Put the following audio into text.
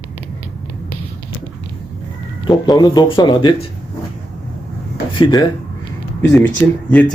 Toplamda 90 adet fide bizim için yeter.